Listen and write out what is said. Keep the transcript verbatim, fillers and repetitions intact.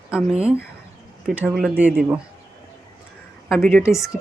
আমি পিঠাগুলো দিয়ে দিব। আর ভিডিওটা স্কিপ।